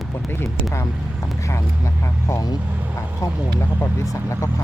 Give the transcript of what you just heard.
คนได้เห็นถึงความสำคัญนะคะของข้อมูลแล้วก็ประวัติศาสตร์แล้วก็ความ